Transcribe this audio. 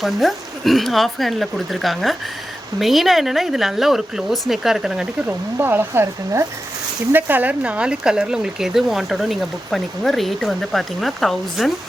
வந்து of handle கொடுத்துருக்காங்க. மெயினாக என்னென்னா, இது நல்ல ஒரு க்ளோஸ் நெக்காக இருக்கிறங்காட்டிக்கு ரொம்ப அழகாக இருக்குங்க. இந்த கலர், நாலு கலரில் உங்களுக்கு எது வாண்டடோ நீங்கள் புக் பண்ணிக்கோங்க. ரேட்டு வந்து பார்த்தீங்கன்னா 1000.